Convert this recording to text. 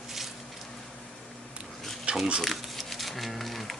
정수리.